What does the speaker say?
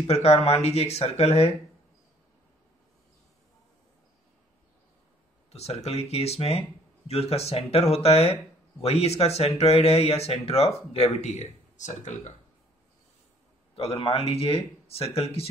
इसी प्रकार मान लीजिए एक सर्कल है, तो सर्कल के केस में जो इसका सेंटर होता है वही इसका सेंट्रोइड है या centre of gravity है सर्कल का। तो अगर मान लीजिए सर्कल किसी